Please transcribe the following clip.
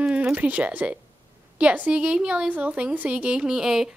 I'm pretty sure that's it. Yeah, so you gave me all these little things. So you gave me a